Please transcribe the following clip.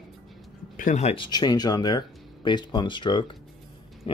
Pin heights change on there based upon the stroke.